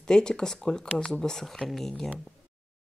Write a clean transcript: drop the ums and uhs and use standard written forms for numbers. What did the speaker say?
Эстетика, сколько зубосохранения.